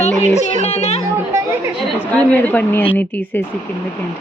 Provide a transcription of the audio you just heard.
వేసుకుంటూ ఉన్నారు. ఇంకా స్పూన్ మీద పడినవి అన్నీ తీసేసి కిందకి.